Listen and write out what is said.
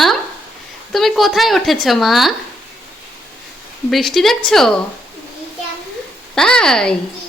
তুমি কোথায় উঠেছো মা? বৃষ্টি দেখছো? তাই?